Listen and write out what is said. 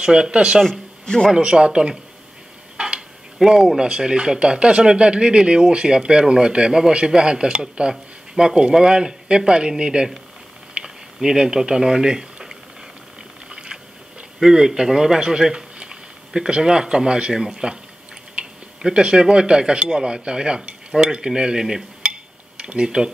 Tässä on juhannusaaton lounas, eli tässä on nyt näitä Lidlin uusia perunoita ja mä voisin vähän tästä ottaa makuun. Mä vähän epäilin niiden hyvyyttä, kun ne on vähän sellaisia pikkasen nahkamaisia, mutta nyt tässä ei voita eikä suolaa, tämä on ihan originelli, niin.